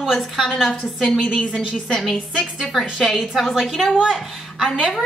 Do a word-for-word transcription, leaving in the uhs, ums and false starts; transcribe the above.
Was kind enough to send me these, and she sent me six different shades. I was like, you know what? I never